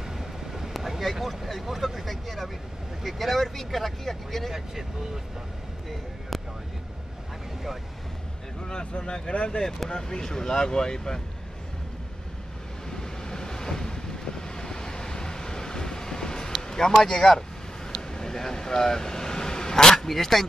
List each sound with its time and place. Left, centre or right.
0.2 s vehicle: centre
1.2 s speech: centre
4.5 s speech: centre
6.3 s vehicle: centre
8.6 s speech: left
9.3 s speech: left
9.8 s speech: left
12.9 s wind: left
16.9 s speech: centre
17.9 s vehicle: centre